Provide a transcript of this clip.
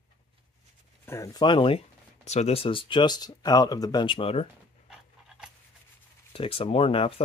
And finally, so this is just out of the bench motor. Take some more naphtha.